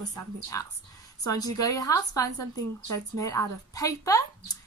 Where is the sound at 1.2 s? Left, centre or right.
Centre.